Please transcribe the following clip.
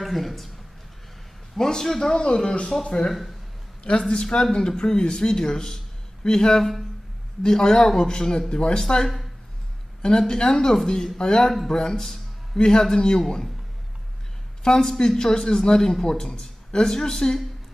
Unit. Once you download our software, as described in the previous videos, we have the IR option at device type, and at the end of the IR brands, we have the new one. Fan speed choice is not important. As you see,